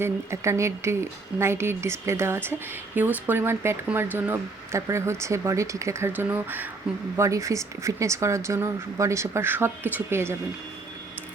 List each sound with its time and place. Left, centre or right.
0.0 s a woman's voice: right
4.9 s a woman's voice: right
6.1 s speech: right
7.2 s a woman's voice: right